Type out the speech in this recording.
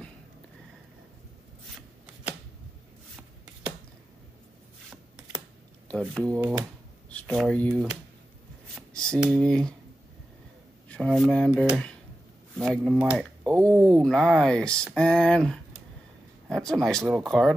The Duo, Staryu, Sealy, Charmander, Magnemite. Oh, nice. And that's a nice little card.